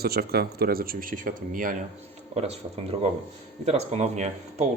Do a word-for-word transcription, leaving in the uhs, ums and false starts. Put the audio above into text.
Soczewka, która jest oczywiście światłem mijania oraz światłem drogowym. I teraz ponownie po